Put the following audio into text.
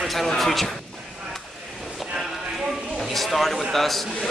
Title in the future. He started with us.